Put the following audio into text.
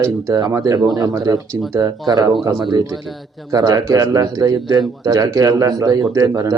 চিন্তা আমাদের এবং আমাদের চিন্তা এবং আমাদের থেকে। যাকে আল্লাহ হেদায়েত দেন, যাকে আল্লাহ হেদায়েত দেন।